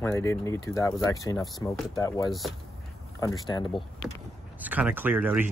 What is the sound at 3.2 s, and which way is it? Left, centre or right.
Speech, centre.